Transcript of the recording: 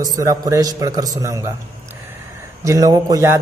सूरा कुरैश पढ़कर सुनाऊंगा। जिन लोगों को याद।